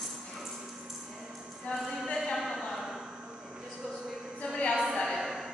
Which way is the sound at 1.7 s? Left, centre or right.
Left.